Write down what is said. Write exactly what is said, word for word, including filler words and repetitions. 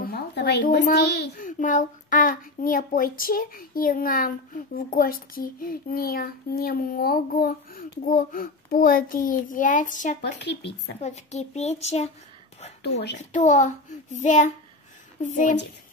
Давай, подумал, быстрей. Мал, а не пойти и нам в гости не немного го подъезжаться, Подкрепиться. Подкрепиться. Тоже. Кто зе, зе Ходит.